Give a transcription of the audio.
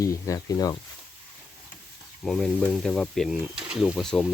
นะพี่น้อง บ่แม่นเบิ่งแต่ว่าเป็นลูกผสม